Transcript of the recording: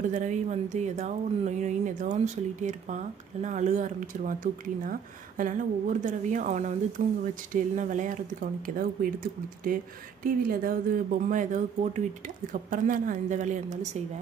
ஒரு தடவையும் வந்து ஏதாவது ஒன்று நொய் நொயின்னு ஏதோ ஒன்று சொல்லிகிட்டே இருப்பான், இல்லைன்னா அழுக ஆரம்பிச்சிருவான் தூக்கலினா. அதனால் ஒவ்வொரு தடவையும் அவனை வந்து தூங்க வச்சுட்டு, இல்லைன்னா விளையாடுறதுக்கு அவனுக்கு ஏதாவது போய் எடுத்து கொடுத்துட்டு, டிவியில் ஏதாவது பொம்மை ஏதாவது போட்டு விட்டுட்டு அதுக்கப்புறம் தான் நான் எந்த வேலையாக இருந்தாலும் செய்வேன்.